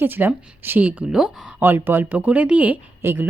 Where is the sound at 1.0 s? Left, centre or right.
Centre.